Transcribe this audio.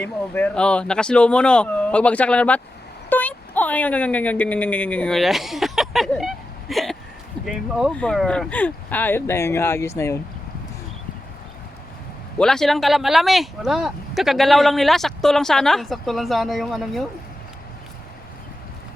Game over. Oh, naka-slow mo no. Oo. Pagbagsak lang bat. Toink. Oh, Game over. Ayop na yung hagis na yun. Wala silang kalam-alam eh. Wala. Kakagalaw lang nila, sakto lang sana. Sakto lang sana yung anong yun.